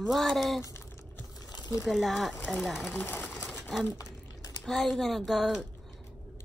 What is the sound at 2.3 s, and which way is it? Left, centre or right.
Speech, centre.